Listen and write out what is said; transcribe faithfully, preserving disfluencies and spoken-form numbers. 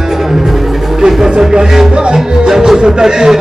¿Qué pasa acá? Ya cosa está aquí.